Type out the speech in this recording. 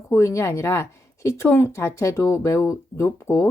코인이 아니라 시총 자체도 매우 높고